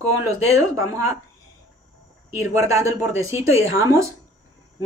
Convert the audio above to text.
Con los dedos vamos a ir guardando el bordecito y dejamos.